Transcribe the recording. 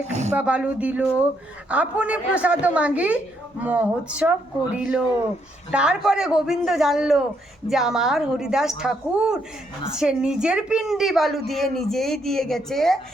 কৃপা বালু দিল, আপনে প্রসাদ মাগি মহোৎসব করিল। তারপরে গোবিন্দ জানলো যে আমার হরিদাস ঠাকুর সে নিজের পিণ্ডি বালু দিয়ে নিজেই দিয়ে গেছে।